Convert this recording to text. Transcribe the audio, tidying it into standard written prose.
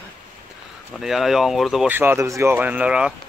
Mana yana yomg'irni boshladi bizga og'aynilar.